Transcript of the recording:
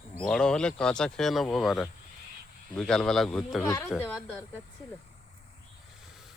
বড় হলে কাঁচা খেয়ে নেবো এবারে বিকালবেলা ঘুরতে ঘুরতে। দেওয়ার দরকার ছিল।